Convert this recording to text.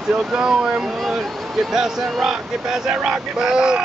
Still going. Get past that rock. Get past that rock. Get past that.